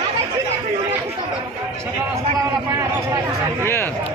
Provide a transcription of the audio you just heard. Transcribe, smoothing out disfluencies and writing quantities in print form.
ये।